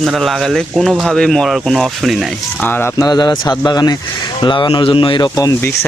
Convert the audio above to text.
আপনারা লাগালে কোনোভাবেই মরার কোনো অপশনই নাই। আর আপনারা যারা ছাদ বাগানে লাগানোর জন্য এরকম বিগ